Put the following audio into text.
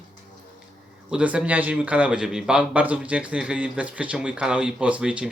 Udostępniajcie mój kanał, będzie mi bardzo wdzięczny, jeżeli wesprzecie mój kanał i pozwolicie mi.